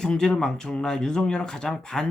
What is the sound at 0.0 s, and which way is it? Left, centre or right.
Speech, centre.